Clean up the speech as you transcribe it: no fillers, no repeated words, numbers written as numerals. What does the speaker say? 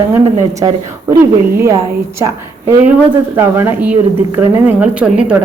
തുടങ്ങേണ്ടതെന്ന് വെച്ചാൽ ഒരു വെള്ളിയാഴ്ച 70 തവണ ഈ ഒരു ദിക്റിനെ നിങ്ങൾ ചൊല്ലി തുടങ്ങുക.